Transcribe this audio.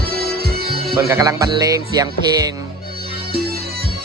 เพิ่นก็กำลังบรรเลงเสียงเพลง